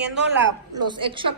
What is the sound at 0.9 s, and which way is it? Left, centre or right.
Speech, right.